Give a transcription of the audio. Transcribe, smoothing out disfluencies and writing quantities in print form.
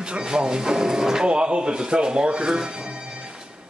Phone. Oh, I hope it's a telemarketer.